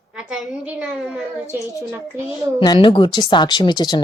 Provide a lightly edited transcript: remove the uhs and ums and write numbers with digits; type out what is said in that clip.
నా తండ్రి నామమందు చేయుచున్న క్రియలు నన్ను గూర్చి సాక్ష్యమిచ్చుచున్నవి.